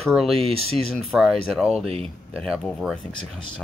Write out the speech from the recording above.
Curly seasoned fries at Aldi that have over, I think,